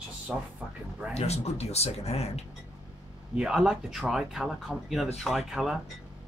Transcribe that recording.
A soft fucking brand. There are some good deals second hand. Yeah, I like the tricolour. You know, the tricolour.